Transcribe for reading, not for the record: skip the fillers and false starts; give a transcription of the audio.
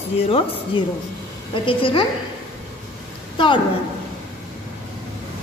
Zeros, zeros. Okay children, third one.